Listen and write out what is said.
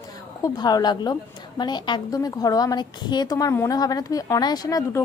খুব ভালো লাগলো, মানে একদমই ঘরোয়া, মানে খেয়ে তোমার মনে হবে না তুমি অনায়াসে না দুটো।